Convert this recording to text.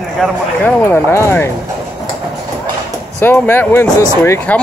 Got him with a 9. So Matt wins this week. How